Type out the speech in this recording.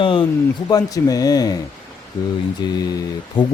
후반쯤에 그 이제 보고.